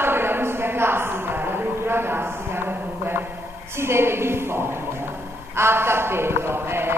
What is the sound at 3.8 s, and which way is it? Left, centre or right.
Speech, right.